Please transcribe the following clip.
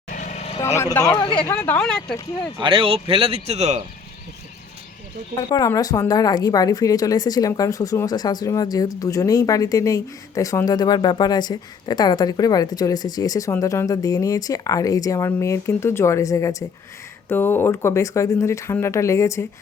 তো আমার দাও আগে, এখানে দাও না একটা, কি হয়েছে? আরে ও ফেলে দিচ্ছে তো। তারপর আমরা সন্ধ্যার আগেই বাড়ি ফিরে চলে এসেছিলাম, কারণ শ্বশুরমশাই শাশুড়ি মা যেহেতু দুজনেই বাড়িতে নেই, তাই সন্ধ্যা দেওয়ার ব্যাপার আছে, তাই তাড়াতাড়ি করে বাড়িতে চলে এসেছি। এসে সন্ধ্যা টন্ধা দিয়ে নিয়েছি। আর এই যে আমার মেয়ের কিন্তু জ্বর এসে গেছে, তো ওর বেশ কয়েকদিন ধরে ঠান্ডাটা লেগেছে।